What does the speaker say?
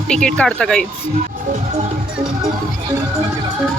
Ticket काढता guys.